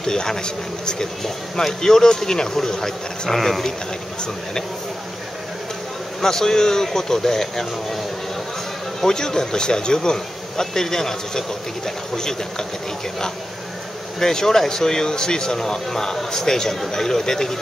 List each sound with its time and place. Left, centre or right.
0.0 s speech: centre
6.2 s speech: centre
9.0 s speech: centre
14.2 s speech: centre